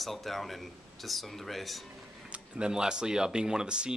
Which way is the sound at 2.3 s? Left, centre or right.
Right.